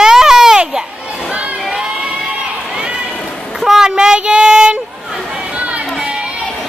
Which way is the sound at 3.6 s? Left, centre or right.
Centre.